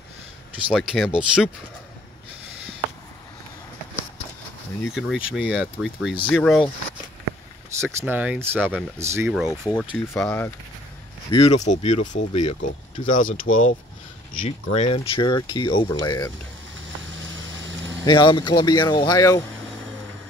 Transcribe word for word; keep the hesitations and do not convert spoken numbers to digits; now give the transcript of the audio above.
Just like Campbell's Soup. And you can reach me at three three zero, six nine seven, zero four two five. Beautiful, beautiful vehicle. two thousand twelve Jeep Grand Cherokee Overland. Anyhow, I'm in Columbiana, Ohio.